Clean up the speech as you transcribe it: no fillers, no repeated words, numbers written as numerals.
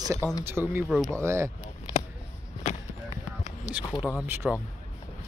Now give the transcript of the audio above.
Sit on Tomy robot there. He's called Armstrong.